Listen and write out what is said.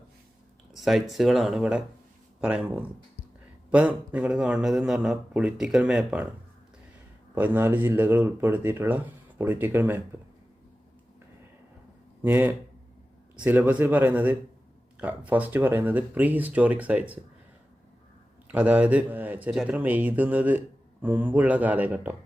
സൈറ്റ്സുകളാണ് ഇവിടെ പറയാൻ പോകുന്നത്. ഇപ്പം നിങ്ങൾ കാണുന്നതെന്ന് പറഞ്ഞാൽ പൊളിറ്റിക്കൽ മാപ്പാണ്. 14 ജില്ലകൾ ഉൾപ്പെടുത്തിയിട്ടുള്ള പൊളിറ്റിക്കൽ മാപ്പ്. ഇനി സിലബസിൽ പറയുന്നത്, ഫസ്റ്റ് പറയുന്നത് pre historic sites, അതായത് ചരിത്രം എഴുതുന്നത് മുമ്പുള്ള കാലഘട്ടം.